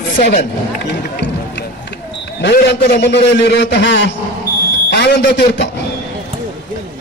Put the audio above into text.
7. 3 ಅಂಕದ ಮುನ್ನಡೆಯಲ್ಲಿರುವಂತಹ ಆನಂದ ತೀರ್ಥ.